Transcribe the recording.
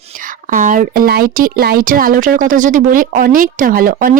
আর লাইটের আলোটার কথা যদি বলি, অনেকটা ভালো, অনেক।